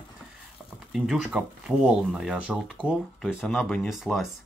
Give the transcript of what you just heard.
Индюшка полная желтков, то есть она бы неслась.